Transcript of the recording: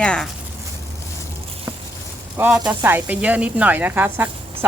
ก็จะใส่ไปเยอะนิดหน่อยนะคะ สัก